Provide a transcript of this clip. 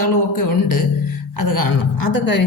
ഒക്കെ ഉണ്ട്, അത് കാണണം. അത് കഴിഞ്ഞ്.